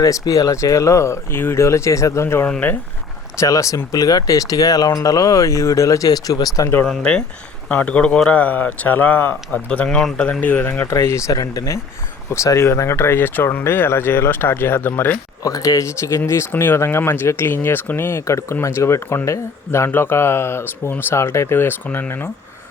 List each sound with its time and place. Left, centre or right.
0.0 s speech: left
3.4 s speech: left
6.8 s speech: centre
10.4 s speech: centre
15.4 s speech: left
21.8 s speech: centre